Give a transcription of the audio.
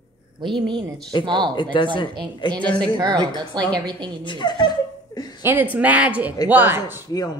What do you mean? It's small. It doesn't. Like, and it's a girl. That's like everything you need. And it's magic. It Watch. Doesn't feel.